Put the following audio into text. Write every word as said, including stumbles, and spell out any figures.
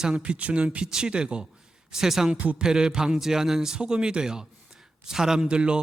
비추는 빛이 되고 세상 부패를 방지하는 소금이 되어 사람들로.